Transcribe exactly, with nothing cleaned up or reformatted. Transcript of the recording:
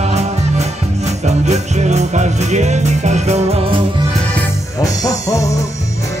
Z tą dziewczyną każdy dzień i każdą noc. Ho, ho, ho.